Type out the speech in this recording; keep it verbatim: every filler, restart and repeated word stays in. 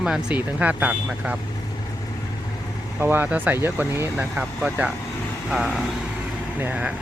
มาณ สี่ถึงห้า ตักนะครับ เพราะว่าถ้าใส่เยอะกว่านี้นะครับ ก็จะ เนี่ยฮะ